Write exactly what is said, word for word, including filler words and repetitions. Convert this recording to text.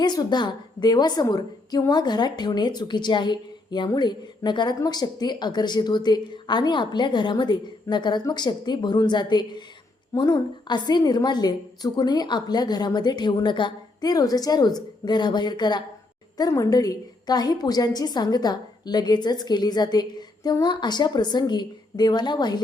हे सुद्धा देवासमोर किंवा घरात ठेवणे चुकीचे आहे. यामुळे नकारात्मक शक्ती आकर्षित होते आणि आपल्या घरामध्ये नकारात्मक शक्ती भरून जाते. म्हणून असे निर्माल्य चुकूनही आपल्या घरामध्ये ठेवू नका, ते रोजच्या रोज घराबाहेर करा. तर मंडळी, काही पूजांची सांगता लगेचच केली जाते, तेव्हा अशा प्रसंगी देवाला वाहिले.